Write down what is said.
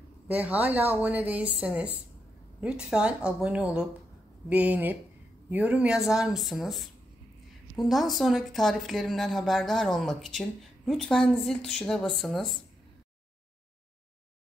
Ve hala abone değilseniz lütfen abone olup beğenip yorum yazar mısınız? Bundan sonraki tariflerimden haberdar olmak için lütfen zil tuşuna basınız.